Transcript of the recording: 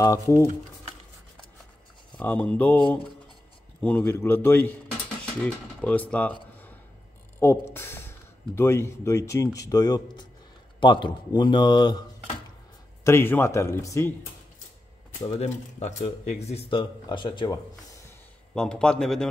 Acu, amândouă, 1,2 și pe ăsta 8, 2, 2, 5, 2, 8, 4. Un 3 jumate ar lipsi. Să vedem dacă există așa ceva. V-am pupat, ne vedem.